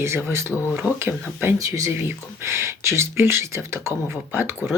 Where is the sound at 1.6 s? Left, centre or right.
Right.